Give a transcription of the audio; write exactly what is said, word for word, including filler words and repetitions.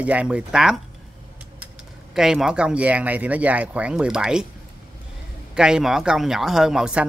Dài mười tám. Cây mỏ cong vàng này thì nó dài khoảng mười bảy. Cây mỏ cong nhỏ hơn màu xanh.